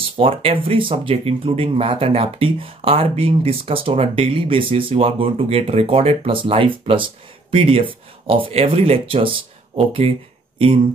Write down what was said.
For every subject, including math and Apti, are being discussed on a daily basis. You are going to get recorded plus live plus PDF of every lectures, okay, in